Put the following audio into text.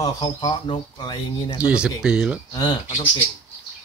เขาเพาะนกอะไรอย่างนี้นะ 20 ปีแล้ว เออเขาต้องเก่ง